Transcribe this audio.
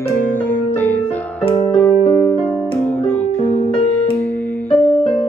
တေသာ လိုလိုဖြိုဝေ။